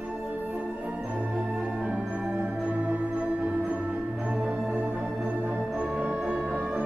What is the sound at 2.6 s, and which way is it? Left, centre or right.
Music, right.